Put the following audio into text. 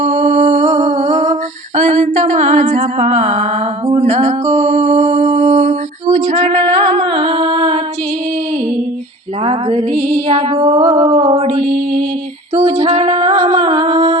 अंत माझा पाहू नको. तुझ्या नामाची लागली या गोडी, तुझ्या नामा.